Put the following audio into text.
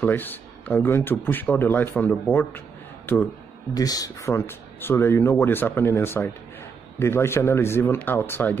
Place. I'm going to push all the light from the board to this front so that you know what is happening inside. The light channel is even outside.